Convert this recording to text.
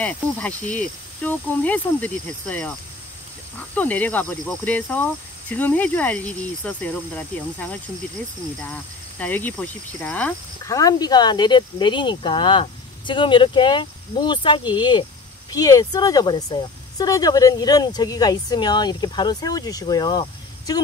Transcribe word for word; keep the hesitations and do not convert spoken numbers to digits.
무밭이 조금 훼손들이 됐어요. 흙도 내려가 버리고, 그래서 지금 해줘야 할 일이 있어서 여러분들한테 영상을 준비를 했습니다. 자, 여기 보십시다. 강한 비가 내려, 내리니까 지금 이렇게 무싹이 비에 쓰러져 버렸어요. 쓰러져 버린 이런 저기가 있으면 이렇게 바로 세워주시고요. 지금